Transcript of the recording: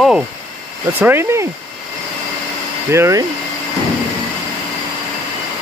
Oh, that's raining. Very.